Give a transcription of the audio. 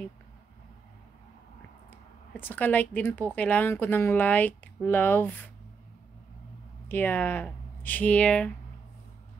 At saka like din po. Kailangan ko ng like, love. Kaya share.